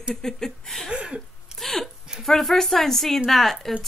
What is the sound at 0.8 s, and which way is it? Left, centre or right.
Speech, right.